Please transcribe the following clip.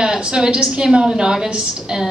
So it just came out in August, and.